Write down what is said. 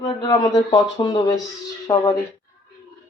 ছোলার ডাল আমাদের পছন্দ বেশ সবারই।